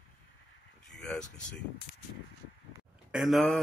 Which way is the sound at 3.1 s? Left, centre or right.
Centre.